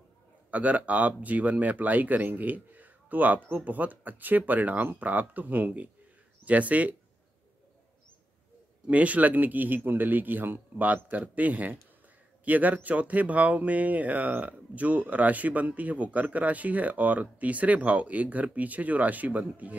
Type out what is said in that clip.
अगर आप जीवन में अप्लाई करेंगे तो आपको बहुत अच्छे परिणाम प्राप्त होंगे। जैसे मेष लग्न की ही कुंडली की हम बात करते हैं कि अगर चौथे भाव में जो राशि बनती है वो कर्क राशि है और तीसरे भाव एक घर पीछे जो राशि बनती है।